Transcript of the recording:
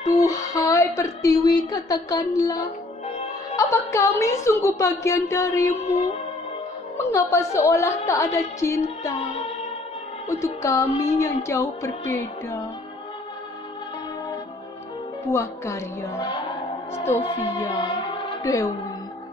Duhai Pertiwi, katakanlah, apa kami sungguh bagian darimu? Mengapa seolah tak ada cinta untuk kami yang jauh berbeda? Buah karya Stovia Dewi.